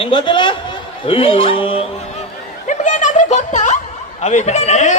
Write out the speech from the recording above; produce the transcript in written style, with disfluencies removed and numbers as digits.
ನಿಂಗ್ ಗೊತ್ತಿಲ್ಲ? ಅಯ್ಯೋ. ನಿಮ್ಗೇನಾದ್ರೂ ಗೊತ್ತಾ? ಅವೇ.